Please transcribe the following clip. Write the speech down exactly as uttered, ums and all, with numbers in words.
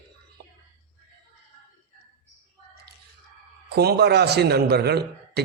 கும்பராசி நண்பர்கள்.